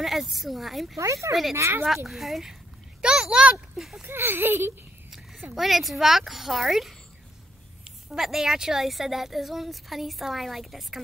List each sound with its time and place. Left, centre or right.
0.0 s a woman's voice: centre
0.9 s speech: right
1.5 s speech: right
2.0 s a woman's voice: centre
3.0 s a sound: centre
3.7 s speech: centre
4.0 s speech: right
5.5 s a woman's voice: centre